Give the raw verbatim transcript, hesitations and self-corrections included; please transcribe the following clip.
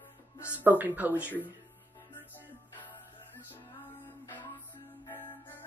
Spoken poetry.